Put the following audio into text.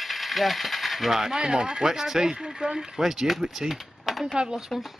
Yeah. Right, come on. Where's tea? Where's Jade with tea? I think I've lost one.